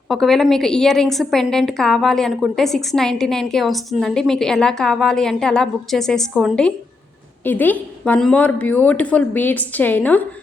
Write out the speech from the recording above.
ఒకవేళ మీకు ear rings, pendant కావాలి అనుకుంటే 699కే వస్తుందండి. మీకు ఎలా కావాలి అంటే అలా బుక్ చేసేసుకోండి. ఇది one more beautiful beads chain.